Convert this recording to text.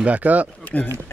Back up. Okay.